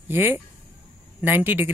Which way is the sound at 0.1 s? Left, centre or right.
Right.